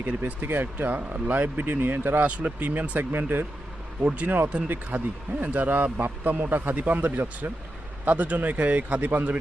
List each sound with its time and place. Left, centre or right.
0.4 s speech: right
2.2 s speech: right
3.0 s speech: right
4.0 s speech: right